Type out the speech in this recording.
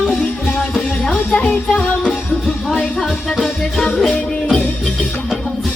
ที่กล่าวที่เราใจจำทุกๆถ้อยคำจะจดใจจำให้ดีอย่าให้ต้อง